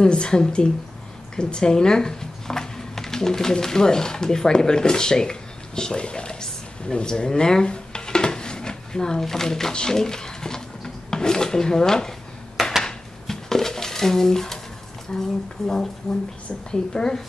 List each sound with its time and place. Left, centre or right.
0.0 s speech: left
12.8 s a sound: centre
15.1 s speech: centre